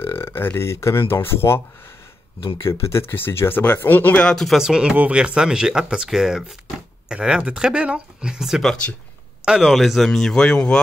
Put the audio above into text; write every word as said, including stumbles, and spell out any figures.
Elle est quand même dans le froid. Donc euh, peut-être que c'est dû à ça. Bref, on, on verra de toute façon, on va ouvrir ça, mais j'ai hâte parce qu'elle elle a l'air d'être très belle, hein. C'est parti. Alors les amis, voyons voir.